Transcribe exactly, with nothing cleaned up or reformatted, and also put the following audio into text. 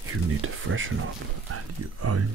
You need to freshen up and you, I